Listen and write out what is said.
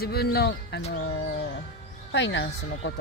自分の、ファイナンスのこと。